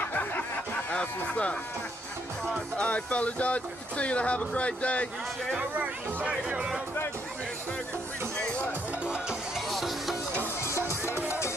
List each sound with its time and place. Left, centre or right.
0.0 s a sound: left
0.9 s speech: centre
2.8 s speech: left
5.6 s speech: right
8.4 s music: centre
9.7 s music: centre
10.9 s music: left